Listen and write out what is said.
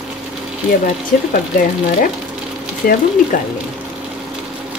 ये अब अच्छे से पक गया हमारा, इसे अब हम निकाल लेंगे।